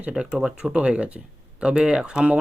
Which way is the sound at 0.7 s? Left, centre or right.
Right.